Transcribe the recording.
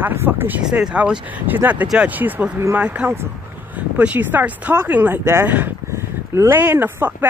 How the fuck can she say this? How is she's not the judge? She's supposed to be my counsel. But she starts talking like that, laying the fuck back.